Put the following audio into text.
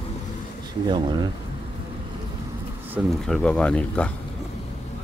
신경을 쓴 결과가 아닐까.